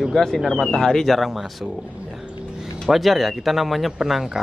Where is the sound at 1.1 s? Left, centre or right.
Centre.